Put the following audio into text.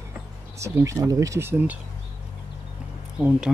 Dass die Rähmchen alle richtig sind. Und dann